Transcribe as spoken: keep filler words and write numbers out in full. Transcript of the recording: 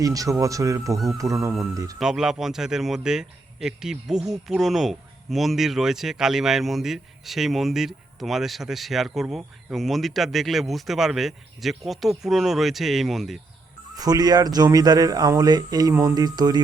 তিনশো বছরের বহু পুরনো মন্দির। নবলা পঞ্চায়েতের মধ্যে একটি বহু পুরনো মন্দির রয়েছে, কালী মায়ের মন্দির। সেই মন্দির তোমাদের সাথে শেয়ার করব এবং মন্দিরটা দেখলে বুঝতে পারবে যে কত পুরনো রয়েছে এই মন্দির। ফুলিয়ার জমিদারের আমলে এই মন্দির তৈরি।